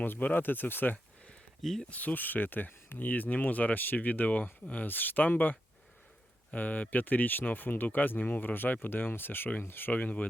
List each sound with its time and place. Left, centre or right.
0.0 s speech: left
1.6 s speech: centre
1.9 s speech: left